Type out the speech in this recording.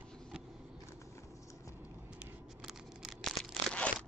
(no speech)